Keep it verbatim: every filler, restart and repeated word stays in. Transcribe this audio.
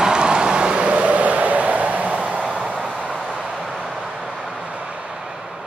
(no speech)